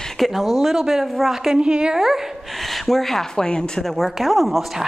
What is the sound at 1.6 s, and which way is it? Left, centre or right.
Speech, right.